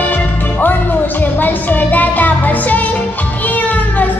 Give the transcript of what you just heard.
Он уже большой, да-да, большой, и он.